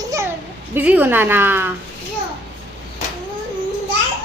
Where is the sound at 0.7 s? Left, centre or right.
Centre.